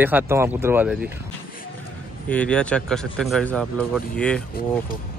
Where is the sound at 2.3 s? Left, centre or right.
Centre.